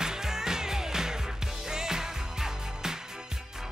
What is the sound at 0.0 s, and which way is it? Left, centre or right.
Music, centre.